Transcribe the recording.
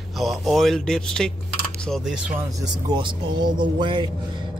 Our oil dipstick. So this one just goes all the way.